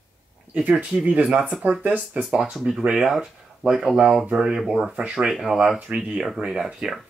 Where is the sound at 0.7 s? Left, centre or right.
Right.